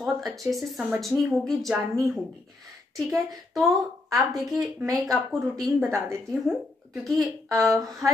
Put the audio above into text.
बहुत अच्छे से समझनी होगी, जाननी होगी, ठीक है। तो आप देखिए, मैं एक आपको रूटीन बता देती हूँ, क्योंकि हर